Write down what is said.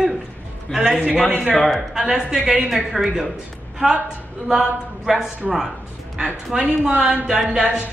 Unless they're getting their curry goat. Potluck Restaurant at 21 Dundas.